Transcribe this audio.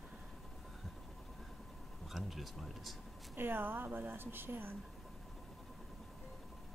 Am Rande des Waldes. Ja, aber da ist ein Stern.